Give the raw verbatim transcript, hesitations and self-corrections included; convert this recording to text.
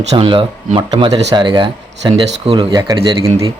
ప్రపంచంలో మొట్టమొదటిసారిగా Sunday school ఎక్కడ జరిగింది?